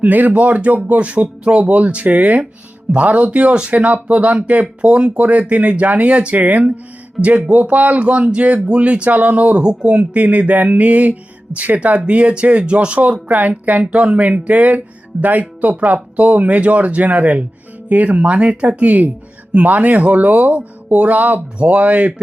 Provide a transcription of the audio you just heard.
নির্ভরযোগ্য সূত্র বলছে, ভারতীয় সেনাপ্রধানকে ফোন করে তিনি জানিয়েছেন যে গোপালগঞ্জে গুলি চালানোর হুকুম তিনি দেননি, সেটা দিয়েছে যশোর ক্যান্টনমেন্টের দায়িত্বপ্রাপ্ত মেজর জেনারেল। এর মানেটা কি? মানে হলো ওরা ভয়।